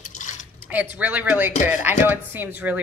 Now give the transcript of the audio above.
It's really, really good. I know it seems really,